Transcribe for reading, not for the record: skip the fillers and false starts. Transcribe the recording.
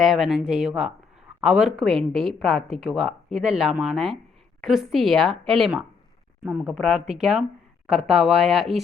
സേവനം ചെയ്യുക, അവർക്ക് വേണ്ടി പ്രാർത്ഥിക്കുക. ഇതെല്ലാമാണ് ക്രിസ്തീയ എളിമ. നമുക്ക് പ്രാർത്ഥിക്കാം. കർത്താവായ.